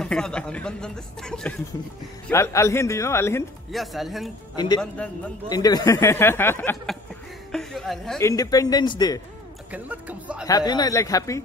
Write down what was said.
صعبة. Independence. Al Hind, you know Al Hind? Yes, Al Hind. Independence Day. كلمتكم صعبة. Happy, you know, like happy?